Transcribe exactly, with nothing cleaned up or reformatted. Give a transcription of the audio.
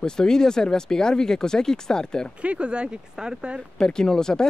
Questo video serve a spiegarvi che cos'è Kickstarter. Che cos'è Kickstarter? Per chi non lo sapesse,